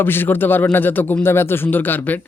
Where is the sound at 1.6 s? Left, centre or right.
Left.